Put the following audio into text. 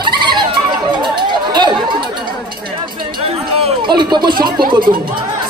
Hey! Oli kpokpo shɔ kpokpo do.